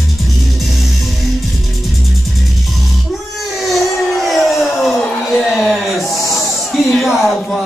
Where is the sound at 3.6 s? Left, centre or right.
Centre.